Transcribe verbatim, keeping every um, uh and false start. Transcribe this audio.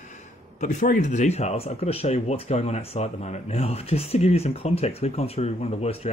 But before I get into the details, I've got to show you what's going on outside at the moment. Now, just to give you some context, we've gone through one of the worst droughts.